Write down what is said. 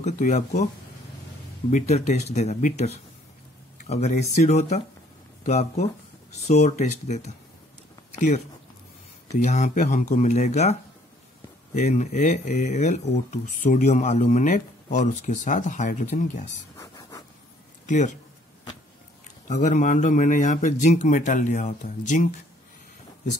तो ये आपको बिटर टेस्ट देगा, बिटर। अगर एसिड होता तो आपको सोर टेस्ट देता। क्लियर। तो यहाँ पे हमको मिलेगा NaAlO2 sodium aluminate और उसके साथ hydrogen gas. Clear. अगर मान लो मैंने यहाँ पे जिंक मेटल लिया होता, जिंक।